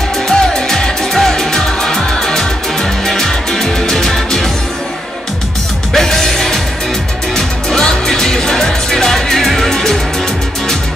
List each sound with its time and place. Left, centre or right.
0.3 s music: centre
5.9 s music: centre